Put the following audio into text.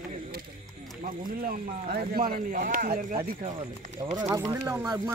మా గుండెల్లో ఉన్న అభిమానాన్ని అది కావాలి. ఎవరు మా గుండెల్లో ఉన్న అభిమానం.